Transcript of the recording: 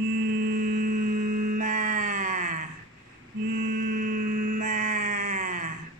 Ma. Ma.